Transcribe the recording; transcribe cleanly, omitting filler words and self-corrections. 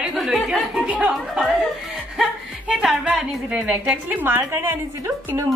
গ'লো এতিয়ালৈকে অকল। সেই তাৰ পৰা আনিছিলো এই বেগটো। একচুৱেলি মাৰ কাৰণে আনিছিলো, কিন্তু।